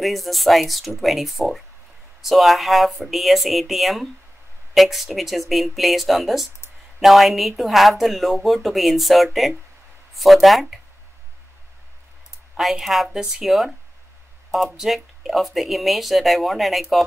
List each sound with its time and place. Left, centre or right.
0.0 s speech: centre
12.5 s speech: centre